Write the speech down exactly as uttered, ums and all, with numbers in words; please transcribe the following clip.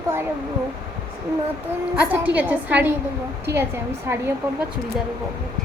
পরবো নতুন। আচ্ছা ঠিক আছে, শাড়ি। দেবো। ঠিক আছে, আমি শাড়িও পরবো, চুড়িদারও পরবো।